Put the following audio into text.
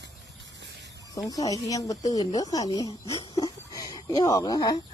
สงสัยยังบ่ตื่นเด้อค่ะนี่ หยอกนะคะ